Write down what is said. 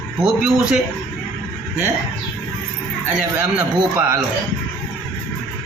ભો પીવું છે? હે, એટલે અમને ભો પા. હાલો.